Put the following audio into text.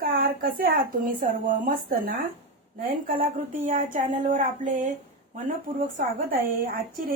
नमस्कार, कसे आहात तुम्ही सर्व? मस्त ना? नयन कलाकृती या चॅनलवर आपले मनपूर्वक स्वागत आहे. आजची